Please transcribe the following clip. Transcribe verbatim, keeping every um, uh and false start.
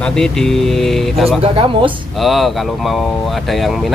Nanti di kalau Harus buka kamus. Oh, kalau mau ada yang minat.